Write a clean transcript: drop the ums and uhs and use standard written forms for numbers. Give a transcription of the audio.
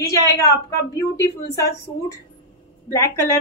ये जाएगा आपका ब्यूटीफुल सा suit, black colour.